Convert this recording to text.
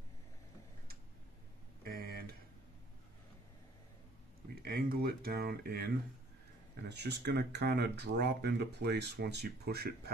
And we angle it down in, and it's just going to kind of drop into place once you push it